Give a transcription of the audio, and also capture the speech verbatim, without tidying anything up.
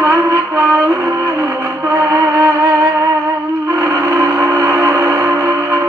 รักไว้ให้แฟน